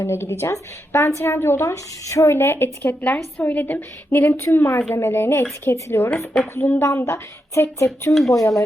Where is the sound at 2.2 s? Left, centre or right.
Left.